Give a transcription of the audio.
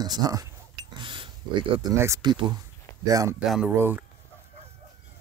Wake up the next people down the road.